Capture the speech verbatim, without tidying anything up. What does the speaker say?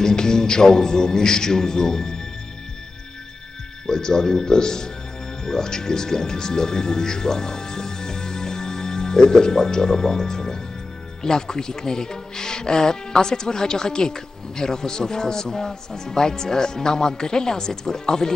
Ինքը ինչ ա ուզում, ինչ չի ուզում։ Բայց արի ու տես, որ աղջիկը էս կյանքից լրիվ ուրիշ բան ա ուզում։ Էդ էր պատճառաբանությունը։ Լավ քույրիկներ եք։ Ասեց, որ հաճախակի եք հեռախոսով խոսում, բայց նամակ գրելը ասեց, որ ավելի։